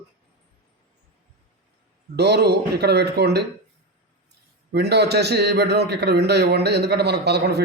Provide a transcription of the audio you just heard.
Door ఇక్కడ పెట్టుకోండి. Window వచ్చేసి ఈ బెడ్రూమ్కి ఇక్కడ విండో ఇవ్వండి, ఎందుకంటే మనకు 11 ఫీట్.